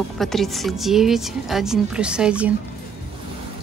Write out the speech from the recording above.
По 39, 1 плюс 1.